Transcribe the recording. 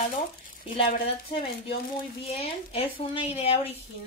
Y la verdad se vendió muy bien. Es una idea original.